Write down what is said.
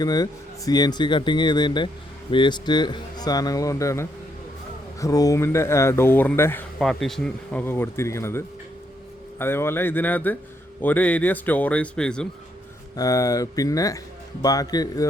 CNC cutting ചെയ്തതിന്റെ waste സാധനങ്ങൾ കൊണ്ടാണ് റൂമിന്റെ ഡോറിന്റെ പാർട്ടീഷൻ ഒക്കെ കൊടുത്തിരിക്കുന്നത്. അതേപോലെ ഇതിനകത്ത് ഒരു ഏരിയ സ്റ്റോറേജ് സ്പേസും പിന്നെ ബാക്കി.